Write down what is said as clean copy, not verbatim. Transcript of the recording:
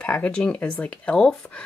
packaging as like e.l.f.